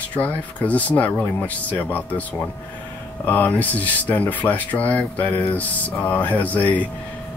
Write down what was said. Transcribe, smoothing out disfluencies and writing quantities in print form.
Drive, because it's not really much to say about this one. This is your standard flash drive that is has a